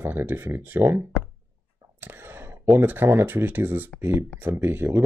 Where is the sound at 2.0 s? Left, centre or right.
Right.